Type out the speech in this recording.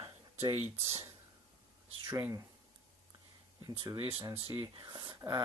date string into this and see.